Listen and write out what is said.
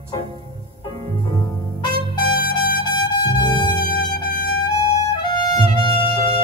(no speech)